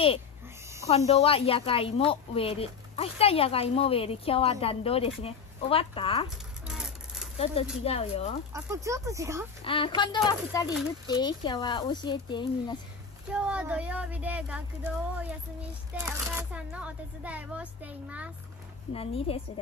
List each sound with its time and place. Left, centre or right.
0.8 s a woman's voice: centre
6.3 s a sound: centre
7.8 s a woman's voice: centre
8.5 s speech: centre
9.7 s a woman's voice: centre
13.3 s speech: centre
18.9 s a woman's voice: centre